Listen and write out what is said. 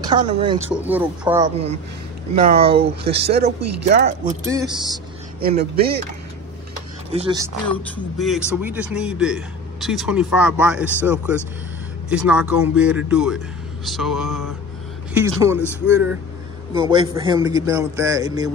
Kind of ran into a little problem. Now, the setup we got with this and the bit is just still too big. So we just need the T25 by itself because it's not going to be able to do it. So he's doing the splitter. We're going to wait for him to get done with that, and then